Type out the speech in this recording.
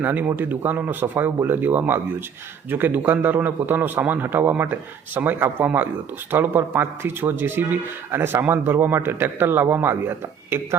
નાની મોટી દુકાનોનો સફાયો બોલાવી દેવામાં આવ્યો છે. જોકે દુકાનદારોને પોતાનો સામાન હટાવવા માટે સમય આપવામાં આવ્યો હતો. સ્થળ પર 5થી 6 જેસીબી અને સામાન ભરવા માટે ટ્રેક્ટર લાવવામાં આવ્યા હતા. એકતા.